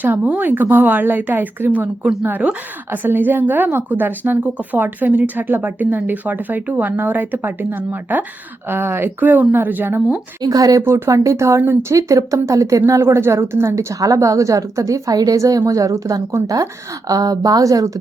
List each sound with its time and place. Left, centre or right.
0.0 s a woman's voice: right
10.4 s speech: right
10.8 s speech: right